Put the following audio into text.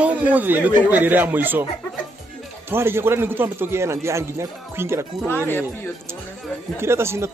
Umuthi nĩ tũkwĩrĩra ya mũico. Twarĩkia kũrĩa nĩguo twambe tũgĩe na njĩra nginya kuingĩra kuu rũĩ-inĩ. Ukileta shinda.